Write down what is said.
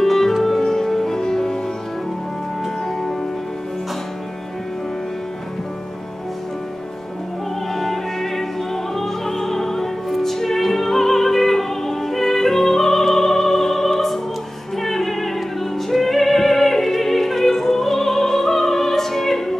오랫동안 죄악에 얽매여서 헤매던 죄인을 구하시려.